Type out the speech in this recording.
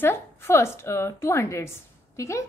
First 200s. ठीक आहे.